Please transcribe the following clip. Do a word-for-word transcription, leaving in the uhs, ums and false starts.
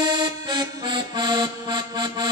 (no speech)